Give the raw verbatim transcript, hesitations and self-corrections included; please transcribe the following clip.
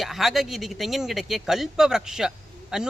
ಹಾಗಾಗಿ ಇದಕ್ಕೆ ತೆಂಗಿನ ಗಿಡಕ್ಕೆ ಕಲ್ಪವೃಕ್ಷ.